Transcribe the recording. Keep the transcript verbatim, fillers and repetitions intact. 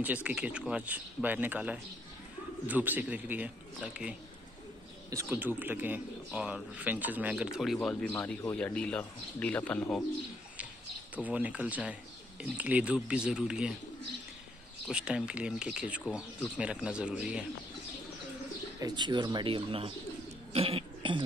Finches के cage को आज बाहर निकाला है धूप सेकने के लिए, ताकि इसको धूप लगे और फिंचेस में अगर थोड़ी बहुत बीमारी हो या ढीला ढीलापन हो तो वो निकल जाए। इनके लिए धूप भी ज़रूरी है। कुछ टाइम के लिए इनके केज को धूप में रखना ज़रूरी है। अच्छी और मीडियम ना।